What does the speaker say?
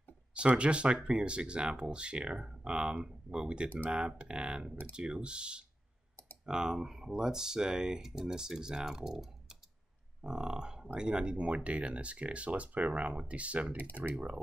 So just like previous examples here, where we did map and reduce, let's say in this example, I need more data in this case. So let's play around with these 73 rows.